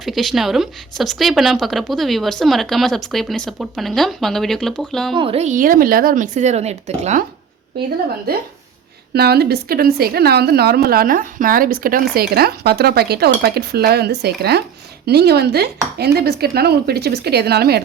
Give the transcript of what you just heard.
நோட்டிஃபிகேஷனாக வரும். சப்ஸ்கிரைப் பண்ணாமல் பார்க்குற புது வியூவர்ஸும் மறக்காமல் சப்ஸ்கிரைப் பண்ணி சப்போர்ட் பண்ணுங்கள். வாங்க வீடியோக்குள்ளே போகலாம். ஒரு ஈரம் இல்லாத ஒரு மிக்ஸி ஜார் வந்து எடுத்துக்கலாம். இப்போ இதில் வந்து நான் வந்து பிஸ்கட் வந்து சேர்க்குறேன். நான் வந்து நார்மலான மேரி பிஸ்கட்டை வந்து சேர்க்குறேன். 10 ரூபா பாக்கெட்டில் ஒரு பாக்கெட் ஃபுல்லாகவே வந்து சேர்க்குறேன். நீங்கள் வந்து எந்த பிஸ்கட்னாலும் உங்களுக்கு பிடிச்ச பிஸ்கட் எதுனாலுமே.